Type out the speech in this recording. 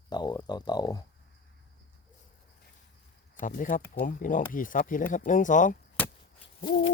เต่าเต่าเต่า สับเลยครับผมพี่น้องพี่สับพี่เลยครับหนึ่งสอง โอ้